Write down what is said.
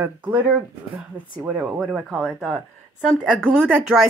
Glitter, let's see, what do I call it? A glue that dries.